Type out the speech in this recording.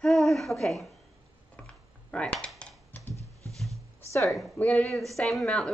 Okay, right. So we're going to do the same amount that